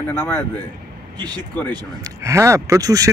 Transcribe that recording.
নামায় দেয়, কি শীত করে এই সময়? হ্যাঁ, প্রচুর শীত।